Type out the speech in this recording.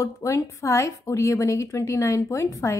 4.5 और ये बनेगी 29.5।